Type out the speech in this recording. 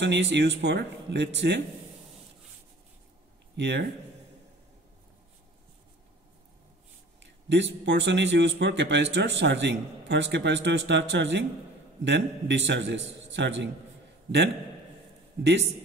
Is used for, let's say here, this portion is used for capacitor charging. First capacitor start charging, then discharges charging. Then this